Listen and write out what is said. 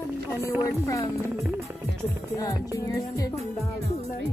Any word from Junior's kid?